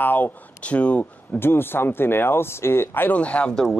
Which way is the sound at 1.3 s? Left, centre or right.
Left.